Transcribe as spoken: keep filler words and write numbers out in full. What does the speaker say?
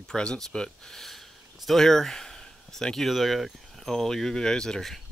Presence, but still here. Thank you to the all you guys that are.